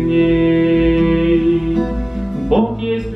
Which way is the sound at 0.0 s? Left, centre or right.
Centre.